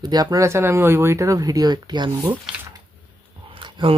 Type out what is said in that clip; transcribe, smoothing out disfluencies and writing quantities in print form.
যদি আপনারা চান আমি ওই বইটারও ভিডিও একটি আনবো। এবং